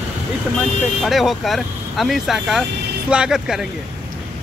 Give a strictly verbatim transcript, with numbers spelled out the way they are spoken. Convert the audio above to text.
इस मंच पे खड़े होकर अमित शाह का स्वागत करेंगे।